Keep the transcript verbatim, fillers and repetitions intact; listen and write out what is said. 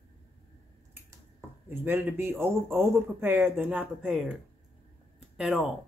It's better to be over, over prepared than not prepared at all.